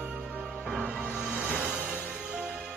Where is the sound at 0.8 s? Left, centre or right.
Centre.